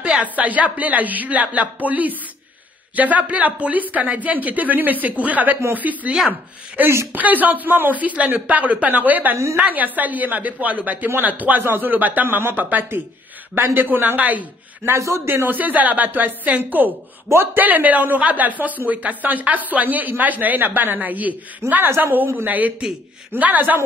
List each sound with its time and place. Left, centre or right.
0.0 s speech: right
6.8 s speech: right
7.1 s a man's voice: right
15.0 s a man's voice: right
15.2 s a man's voice: right
17.3 s a man's voice: right
17.6 s a man's voice: right